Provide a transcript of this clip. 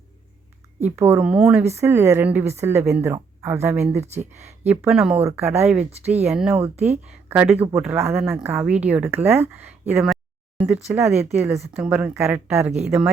இப்போ ஒரு 3 விசில் இல்லை 2 விசிலில் வெந்துடும். அவ்வளோதான், வெந்துருச்சு. இப்போ நம்ம ஒரு கடாய் வச்சுட்டு எண்ணெய் ஊற்றி கடுகு போட்டுடலாம். அதை நான் வீடியோ எடுக்கலை. இதை மாதிரி வெந்துருச்சுல, அதை எடுத்து இதில் சேர்த்துங்க பாருங்கள், கரெக்டாக இருக்குது. இதை மாதிரி.